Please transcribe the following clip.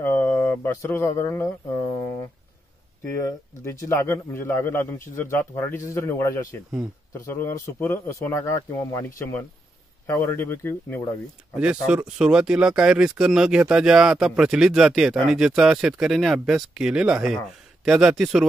सर्वसाधारण ते त्याची लागण म्हणजे लागण तुमची जर जात व्हरायटीची जर निवडायची असेल तर सर्वसाधारण सुपर सोनाका किंवा माणिक चमन ह्या व्हरायटीपैकी निवडावी. म्हणजे सुरुवातीला काय रिस्क न घेता ज्या आता प्रचलित जाती आहेत आणि ज्याचा शेतकऱ्यांनी अभ्यास केलेला आहे त्या जाती.